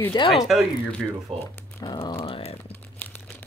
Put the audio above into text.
You don't. I tell you you're beautiful. Oh.